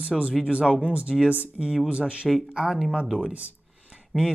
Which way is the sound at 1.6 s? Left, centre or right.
Centre.